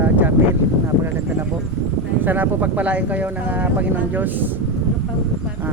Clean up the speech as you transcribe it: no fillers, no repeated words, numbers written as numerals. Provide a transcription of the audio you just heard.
Chapel. Napakaganda na po. Sana po pagpalain kayo ng Panginoon Diyos.